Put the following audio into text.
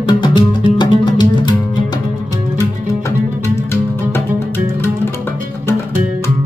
(no speech)